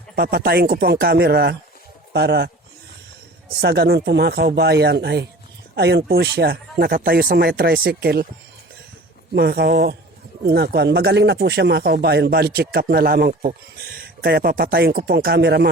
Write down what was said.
Papatayin ko po ang camera para sa ganun po, mga kaubayan, ay ayun po siya nakatayo sa may tricycle, mga magaling na po siya, mga kaubayan, bali check up na lamang po. Kaya papatayin ko po ang camera, mga.